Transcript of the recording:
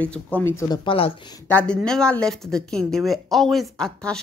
To come into the palace, that they never left the king. They were always attached.